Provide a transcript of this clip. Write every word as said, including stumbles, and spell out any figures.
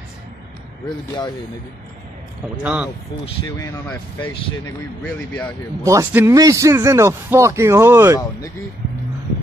Really be out here, nigga. We ain't Whole time. no fool shit. We ain't on that fake shit, nigga. We really be out here, boy. Busting missions in the fucking hood. Oh, nigga.